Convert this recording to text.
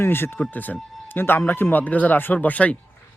নিষেধ করতেছেন, কিন্তু আমরা কি মদ গাঁজার আসর বসাই?